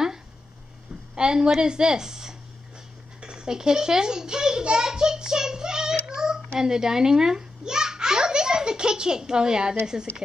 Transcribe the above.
And what is this? The kitchen? Kitchen table. The kitchen table. And the dining room? Yeah. No, this is the kitchen. Oh yeah, this is the kitchen.